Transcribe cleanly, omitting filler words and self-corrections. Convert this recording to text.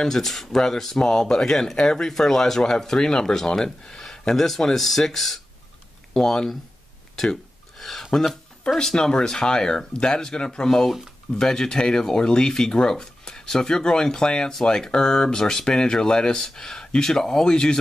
It's rather small, but again, every fertilizer will have three numbers on it. And this one is 6, 1, 2. When the first number is higher, that is going to promote vegetative or leafy growth. So if you're growing plants like herbs or spinach or lettuce, you should always use